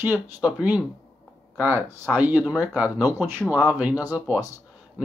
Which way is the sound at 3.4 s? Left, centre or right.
Centre.